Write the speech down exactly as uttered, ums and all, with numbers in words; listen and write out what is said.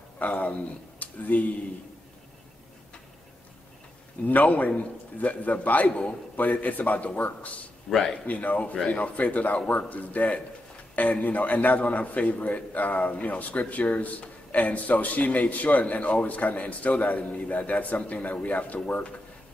Um, the knowing the, the Bible, but it, it's about the works. Right. You know, Right. You know, faith without works is dead. And, you know, and that's one of her favorite, um, you know, scriptures. And so she made sure and, and always kind of instilled that in me that that's something that we have to work.